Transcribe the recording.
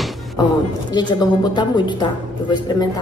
Ó, gente, eu não vou botar muito, tá? Eu vou experimentar.